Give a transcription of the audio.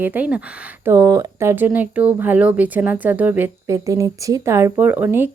তাই না? তো তার জন্য একটু ভালো বিছানার চাদর পেতে নিচ্ছি। তারপর অনেক।